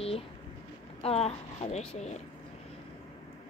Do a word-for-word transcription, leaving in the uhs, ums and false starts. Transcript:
Uh, how do I say it?